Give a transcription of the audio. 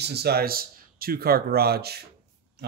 Decent size two-car garage.